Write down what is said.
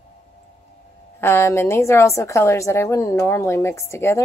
And these are also colors that I wouldn't normally mix together.